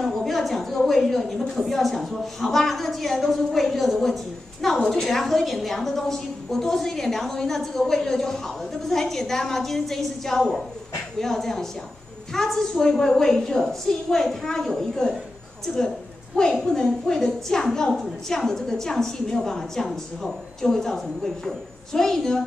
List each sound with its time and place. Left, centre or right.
0.0 s a sound: centre
1.6 s a woman's voice: centre
16.3 s a woman's voice: left